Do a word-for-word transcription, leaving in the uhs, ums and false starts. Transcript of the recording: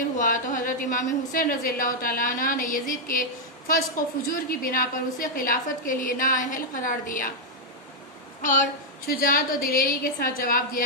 हुआ तो हज़रत इमाम हुसैन रज़ी अल्लाह तआला अन्हु ने यज़ीद के फ़स्क़ व फुजूर की बिना पर उसे खिलाफत के लिए नाअहल करार दिया और शुजाअत और दिलेरी के साथ जवाब दिया।